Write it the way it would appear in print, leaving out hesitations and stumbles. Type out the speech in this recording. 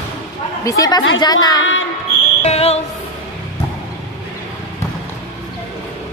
Busy pa si Jana. Girls.